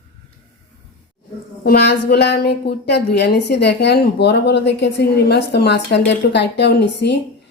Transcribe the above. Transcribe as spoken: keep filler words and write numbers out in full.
মাছগুলো আমি কুটটা ধুয়ে নিছি, দেখেন বড় বড় দেখে চিংড়ি মাছ, তো মাঝখান দিয়ে একটু কাইটাও নিছি।